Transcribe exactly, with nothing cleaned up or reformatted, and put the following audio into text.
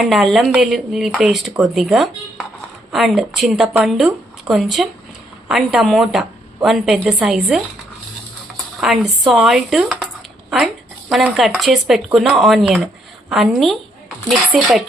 And అల్లం వెల్లుల్లి paste కొద్దిగా, అండ్ చింతపండు కొంచెం, and tomato one పెద్ద size, and salt, and మనం కట్ చేసి పెట్టుకున్న ఆనియన్ అన్నీ మిక్సీ పెట్టు.